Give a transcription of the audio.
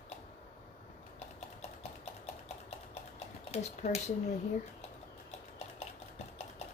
This person right here.